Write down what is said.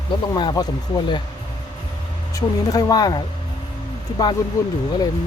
ลดลงมาพอสมควรเลย ช่วงนี้ไม่ค่อยว่างอ่ะ ที่บ้านวุ่นๆอยู่ก็เลย